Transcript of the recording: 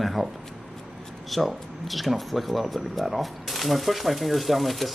Help. So I'm just going to flick a little bit of that off. When I push my fingers down like this,